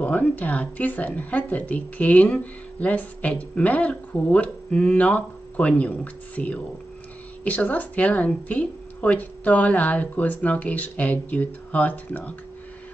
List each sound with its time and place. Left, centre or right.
0.0 s a woman's voice: left